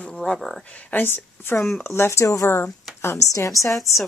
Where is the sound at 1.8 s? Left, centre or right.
Left.